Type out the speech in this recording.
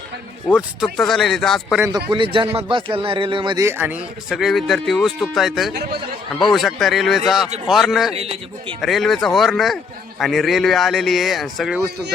उत्सुकता झालेली तर आजपर्यंत कुणीच जन्मात बसलेलं नाही रेल्वेमध्ये आणि सगळे विद्यार्थी उत्सुकता आहेत. आणि बघू शकता रेल्वेचा हॉर्न आणि रेल्वे आलेली आहे आणि सगळे उत्सुक.